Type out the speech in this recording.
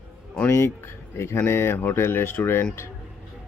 অনেক এখানে hotel, restaurant.